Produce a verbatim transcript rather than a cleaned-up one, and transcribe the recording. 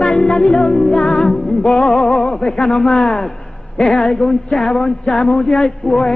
La milonga. Vos deja nomás que algún chabón chamulle al cuello.